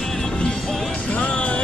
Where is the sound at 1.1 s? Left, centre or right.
Left.